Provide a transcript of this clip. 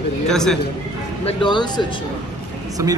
कैसे? मैकडॉनल्ड्स से अच्छा। समीर।